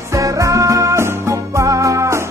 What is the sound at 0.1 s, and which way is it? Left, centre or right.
Music, right.